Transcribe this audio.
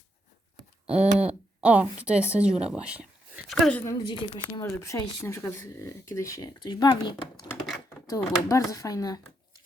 O, tutaj jest ta dziura właśnie. Szkoda, że ten ludzik jakoś nie może przejść, na przykład kiedy się ktoś bawi. To by było bardzo fajne.